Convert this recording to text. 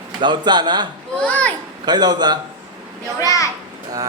जाऊचा ना? होय. खय जाऊचा? देवळात.